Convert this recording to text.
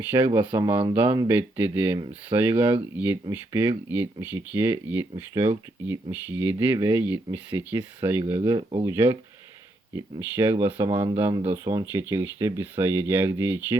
70'er basamağından beklediğim sayılar 71, 72, 74, 77 ve 78 sayıları olacak. 70'ler basamağından da son çekilişte bir sayı geldiği için.